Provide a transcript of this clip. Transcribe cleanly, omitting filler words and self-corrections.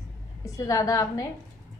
इससे ज़्यादा आपने।